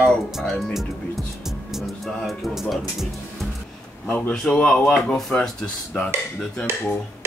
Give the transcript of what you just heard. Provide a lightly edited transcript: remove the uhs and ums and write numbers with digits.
How I made the beat. You understand how I came about the beat? Okay, so what I got first is that the tempo.